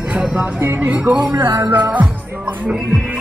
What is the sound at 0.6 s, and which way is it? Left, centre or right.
Speech, right.